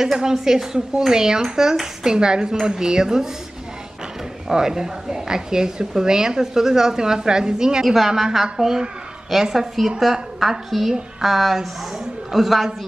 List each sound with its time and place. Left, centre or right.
0.0 s a woman's voice: centre
4.5 s a woman's voice: centre
7.8 s a woman's voice: centre